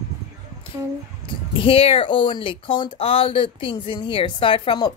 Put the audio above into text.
Here only. Count all the things in here. Start from up.